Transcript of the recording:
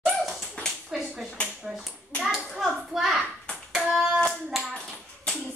Squish, squish, squish, squish. That's called flap. Flap.